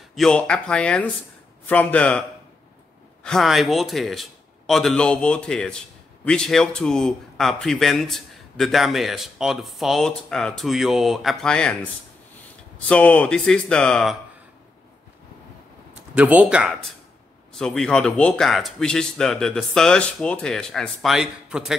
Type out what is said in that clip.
Your appliance from the high voltage or the low voltage, which help to prevent the damage or the fault to your appliance. So this is the VoltGuard. So we call the VoltGuard, which is the surge voltage and spike protection.